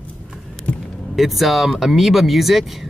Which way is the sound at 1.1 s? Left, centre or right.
Centre.